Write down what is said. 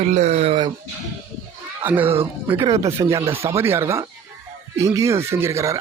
இல்லை, அந்த விக்கிரகத்தை செஞ்ச அந்த ஸ்தபதியார் தான் இங்கேயும் செஞ்சுருக்கிறார்.